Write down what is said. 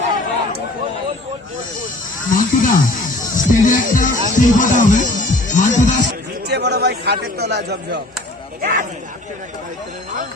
মান্টুদা, স্টেজে একটা still photo হবে। মান্টুদা। নিচে বড় ভাই, খাটের তলায় ঝপঝপ।